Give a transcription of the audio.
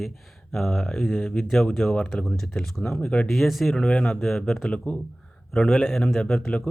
ఇది విద్యా ఉద్యోగ వార్తల గురించి తెలుసుకుందాం. ఇక్కడ డిఎస్సి 2008 అభ్యర్థులకు, 2008 అభ్యర్థులకు.